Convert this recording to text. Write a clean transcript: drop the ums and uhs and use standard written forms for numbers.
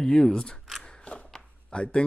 Used. I think.